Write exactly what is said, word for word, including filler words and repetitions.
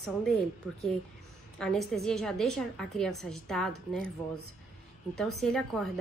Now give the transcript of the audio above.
Dele, porque a anestesia já deixa a criança agitada, nervosa. Então, se ele acordar